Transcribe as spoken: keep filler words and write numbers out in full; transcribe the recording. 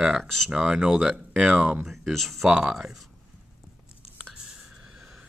X. Now I know that M is five.